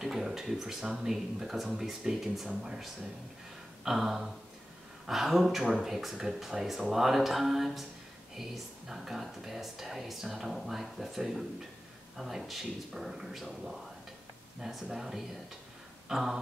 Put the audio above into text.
To go to for some meeting because I'm going to be speaking somewhere soon. I hope Jordan picks a good place. A lot of times he's not got the best taste and I don't like the food. I like cheeseburgers a lot. And that's about it.